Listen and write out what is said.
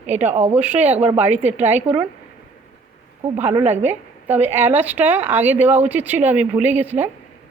এটা অবশ্যই একবার বাড়িতে ট্রাই করুন, খুব ভালো লাগবে। তবে এলাচটা আগে দেওয়া উচিত ছিল, আমি ভুলে গেছিলাম।